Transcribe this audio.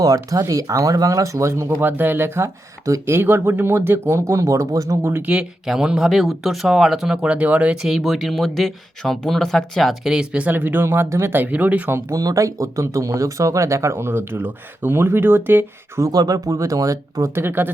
অর্থাৎ এই আমার বাংলা সুভাষ মুখোপাধ্যায়ের লেখা। তো এই গল্পটির মধ্যে কোন কোন বড় প্রশ্নগুলিকে কেমনভাবে উত্তর সহ আলোচনা করে দেওয়া রয়েছে এই বইটির মধ্যে সম্পূর্ণটা থাকছে আজকের এই স্পেশাল ভিডিওর মাধ্যমে। তাই ভিডিওটি সম্পূর্ণটাই অত্যন্ত মনোযোগ সহকারে দেখার অনুরোধ রইল। তো মূল ভিডিওতে শুরু করবার পূর্বে তোমাদের প্রত্যেকের কাছে